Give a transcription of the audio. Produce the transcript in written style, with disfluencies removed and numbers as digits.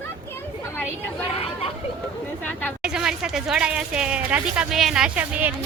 અમારા યુટ્યુબર અમારી સાથે જોડાયા છે રાધિકાબેન, આશાબેન.